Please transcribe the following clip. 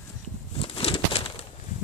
(no speech)